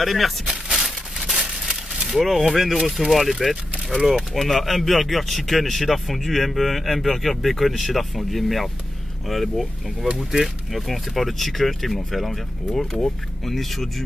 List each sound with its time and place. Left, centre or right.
0.0 s speech: centre
0.7 s crumpling: centre
4.4 s speech: centre